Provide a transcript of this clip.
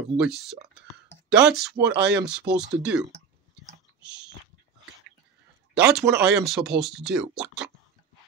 Lisa. That's what I am supposed to do. That's what I am supposed to do.